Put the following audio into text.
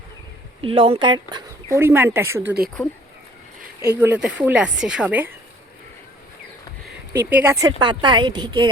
লঙ্কার পরিমাণটা শুধু দেখুন, এইগুলোতে ফুল আসছে সবে। পেঁপে গাছের পাতায় ঢেকে।